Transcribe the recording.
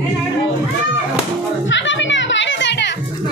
ফাটাবি না, বাইরে দে এটা।